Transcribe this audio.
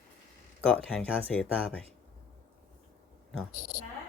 ก็แทนค่าเซตาไป เนาะ